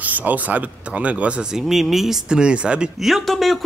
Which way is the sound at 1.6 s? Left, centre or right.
Centre.